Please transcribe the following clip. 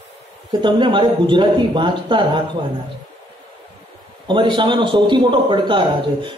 કે તમને મારે ગુજરાતી વાંચતા રાખવાના છે. અમારી સામેનો સૌથી મોટો પડકાર આ છે.